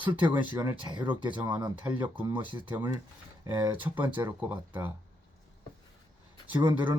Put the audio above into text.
출퇴근 시간을 자유롭게 정하는 탄력 근무 시스템을 첫 번째로 꼽았다. 직원들은